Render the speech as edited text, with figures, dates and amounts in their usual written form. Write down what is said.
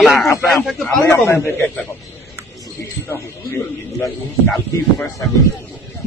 আমি আপনাদেরকে একটা কথা, ইস্যুটা হচ্ছে এগুলা নিয়ে কালকেই ফার্স্ট।